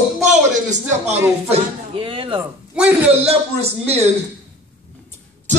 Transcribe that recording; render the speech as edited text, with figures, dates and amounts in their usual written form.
Forward and to step out on faith. Yeah, Lord. When the leprous men